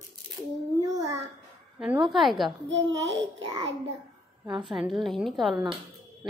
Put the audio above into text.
ननुआ खाएगा? हाँ, सैंडल नहीं निकालना।